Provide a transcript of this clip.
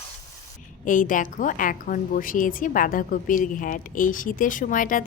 এই দেখো এখন বসিয়েছি বাঁধাকপির ঘ্যাট। এই শীতের সময়টাতে।